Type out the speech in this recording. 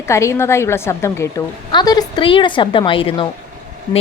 കരയുന്നതായുള്ള ശബ്ദം കേട്ടു. അതൊരു സ്ത്രീയുടെ ശബ്ദമായിരുന്നു.